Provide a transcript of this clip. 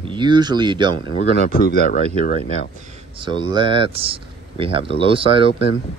Usually you don't, and we're going to prove that right here, right now. So we have the low side open.